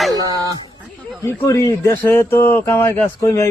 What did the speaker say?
কি করি, দেশে তো কামাই কাজ কমে।